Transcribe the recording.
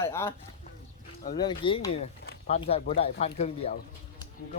อะ เอาเรื่องจริงนี่ พันใส่บ่ได้ พันครึ่งเดียว กูก็